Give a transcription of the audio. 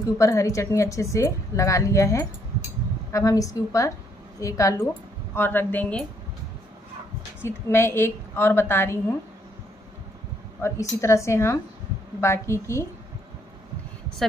के ऊपर हरी चटनी अच्छे से लगा लिया है। अब हम इसके ऊपर एक आलू और रख देंगे। मैं एक और बता रही हूँ। और इसी तरह से हम बाकी की।